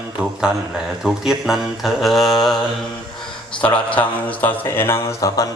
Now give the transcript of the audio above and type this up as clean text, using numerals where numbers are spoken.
ทุกท่านและทุกทิศนั้นเทอญ สรัชชัง สเสนัง สพัน